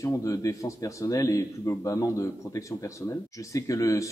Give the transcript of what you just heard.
De défense personnelle et plus globalement de protection personnelle. Je sais que le